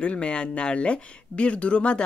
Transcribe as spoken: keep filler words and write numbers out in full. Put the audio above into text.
Görülmeyenlerle bir duruma.